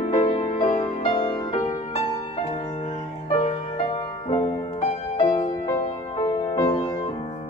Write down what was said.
(no speech)